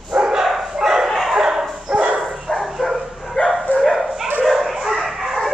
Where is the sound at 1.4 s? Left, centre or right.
Centre.